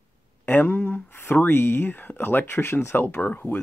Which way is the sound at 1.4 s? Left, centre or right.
Left.